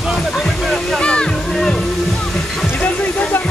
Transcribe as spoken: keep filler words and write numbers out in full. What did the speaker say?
इधर से इधर जाना।